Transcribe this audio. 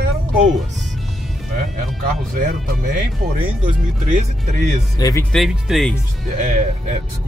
Eram boas, né? Era um carro zero também, porém 2013, 13. É 23, 23. Desculpa.